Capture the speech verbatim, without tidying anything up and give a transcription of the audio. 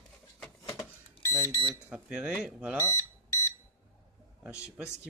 Là, il doit être appairé, voilà. Ah, je sais pas ce qui